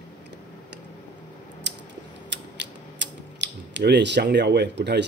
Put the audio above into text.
有点香料味，不太。